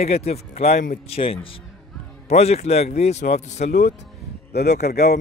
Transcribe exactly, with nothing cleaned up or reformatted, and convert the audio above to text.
Negative climate change. Project like this, we have to salute the local government.